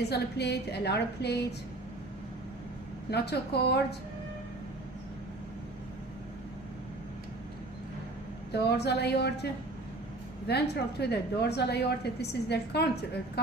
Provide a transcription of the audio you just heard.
Basal plate, alar plate, notochord, dorsal aorta, ventral to the dorsal aorta. This is the